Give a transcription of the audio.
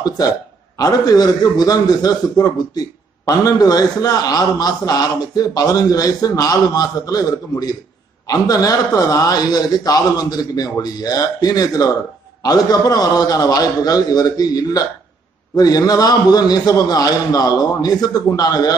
தப்பிச்சார். அடுத்து இவருக்கு புதன் திசை சுக்கிர புத்தி 12 வயசுல 6 மாசத்துல ஆரம்பிச்சு 15 வயசு 4 மாசத்துல இவருக்கு முடியுது. அந்த நேரத்துலதான் இவருக்கு காதல் வந்திருக்குமே ஒழிய டீனேஜ்ல வர்றது. அதுக்கப்புறம் வர்றதுக்கான வாய்ப்புகள் இவருக்கு இல்லை. இவர் என்னதான் புதன் நீசபங்கம் ஆயிருந்தாலும் நீசத்துக்கு உண்டான வேலை.